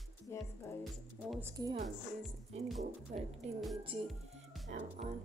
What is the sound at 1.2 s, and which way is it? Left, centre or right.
Speech, centre.